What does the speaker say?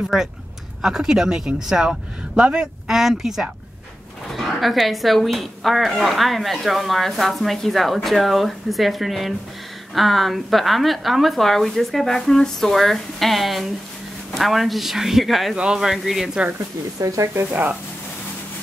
Favorite cookie dough making. So love it and peace out. Okay, so we are, well, I am at Joe and Laura's house. Mikey's out with Joe this afternoon. But I'm with Laura. We just got back from the store and I wanted to show you guys all of our ingredients for our cookies. So check this out.